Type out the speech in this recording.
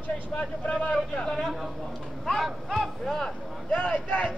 Máťo, pravá ruka. Dělej, teď!